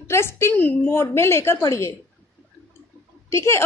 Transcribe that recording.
Interesting mode में लेकर पढ़िए, ठीक है।